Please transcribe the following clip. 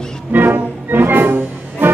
(no speech)